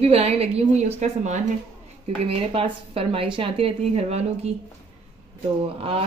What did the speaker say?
भी बनाने लगी हूँ, ये उसका सामान है क्योंकि मेरे पास फरमाइशें आती रहती हैं घर वालों की। तो आज।